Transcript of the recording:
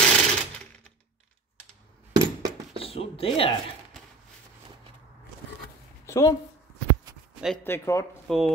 Så där. Så. Ett är klart på.